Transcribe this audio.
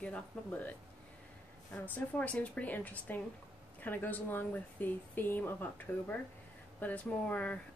Get Off My Butt. So far it seems pretty interesting. Kind of goes along with the theme of October, but it's more